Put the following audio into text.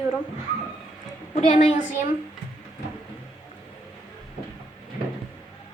Buraya hemen yazayım.